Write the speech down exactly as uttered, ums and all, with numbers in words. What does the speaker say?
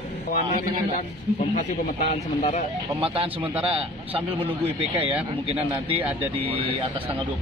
Hasil pemetaan sementara. Pemetaan sementara sambil menunggu I P K ya, kemungkinan nanti ada di atas tanggal dua puluh.